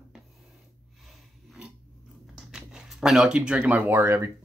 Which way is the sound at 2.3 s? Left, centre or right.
Centre.